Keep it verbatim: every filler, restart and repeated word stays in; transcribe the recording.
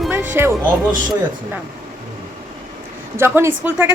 সে উঠবে। অবশ্যই আছে। না, যখন স্কুল থেকে।